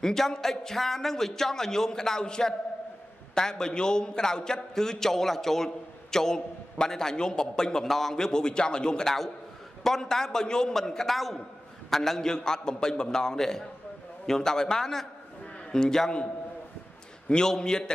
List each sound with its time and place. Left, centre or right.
0.0 s a man's voice: centre
17.3 s a man's voice: centre